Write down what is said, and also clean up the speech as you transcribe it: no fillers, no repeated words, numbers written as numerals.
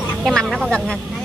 Cái mâm nó có gân ha.